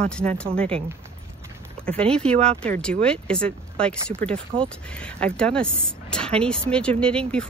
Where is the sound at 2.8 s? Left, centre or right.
Centre.